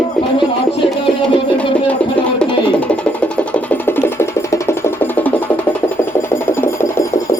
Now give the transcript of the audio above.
पैलवान अक्षय काळे अभिवादन करतोय आखाड्यावरती.